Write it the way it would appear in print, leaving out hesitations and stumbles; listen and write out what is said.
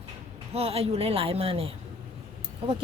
พออายุหลายๆมาเนี่ย เขาว่า